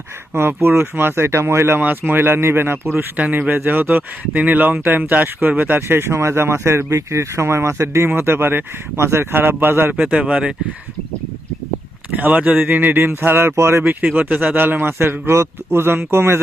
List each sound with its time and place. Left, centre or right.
0.3 s speech: right
1.8 s speech: right
3.7 s speech: right
8.1 s speech: right
10.0 s speech: right
12.1 s a man's voice: right
13.0 s speech: right
14.1 s a man's voice: right